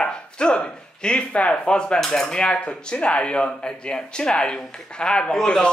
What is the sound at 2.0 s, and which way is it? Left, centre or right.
Cutlery, centre.